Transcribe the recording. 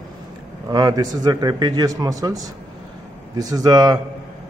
This is the trapezius muscles. This is the